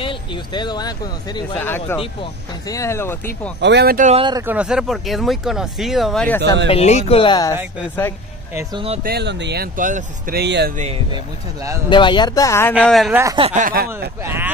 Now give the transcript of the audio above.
Y ustedes lo van a conocer igual el logotipo. Te enseñas el logotipo. Obviamente lo van a reconocer porque es muy conocido, Mario, hasta en películas. Exacto. Es un hotel donde llegan todas las estrellas de muchos lados. ¿De Vallarta? Ah, no, ¿verdad? Ah, vamos después.